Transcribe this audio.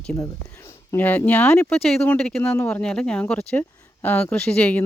ഞാനിപ്പോൾ ചെയ്തുകൊണ്ടിരിക്കുന്നതെന്ന് പറഞ്ഞാൽ ഞാൻ കുറച്ച് കൃഷി ചെയ്യുന്നു.